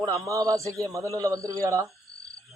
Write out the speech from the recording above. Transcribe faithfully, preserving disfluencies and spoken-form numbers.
அமாவாசைக்கு முதல்ல வந்துருவியாடா?